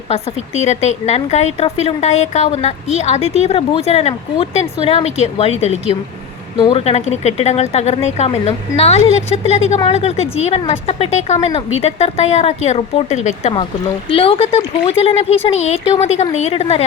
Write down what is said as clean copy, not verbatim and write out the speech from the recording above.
Pacific തീരത്തെ നൻകായ് ട്രഫിലുണ്ടായേക്കാവുന്ന ഈ അതിതീവ്ര ഭൂചലനം കൂറ്റൻ സുനാമിക്ക് വഴിതെളിക്കും. നൂറുകണക്കിന് കെട്ടിടങ്ങൾ തകർന്നേക്കാമെന്നും 4 ലക്ഷത്തിലധികം ആളുകൾക്ക് ജീവൻ നഷ്ടപ്പെട്ടേക്കാമെന്നും വിദഗ്ധർ തയ്യാറാക്കിയ റിപ്പോർട്ടിൽ വ്യക്തമാക്കുന്നു. ലോകത്ത് ഭൂചലന ഭീഷണി ഏറ്റവുമധികം നേരിടുന്ന